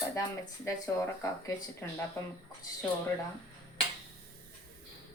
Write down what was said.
അത് അമ്മച്ചിയുടെ ചോറൊക്കെ ആക്കി വെച്ചിട്ടുണ്ട്. അപ്പം കുറച്ച് ചോറിടാം.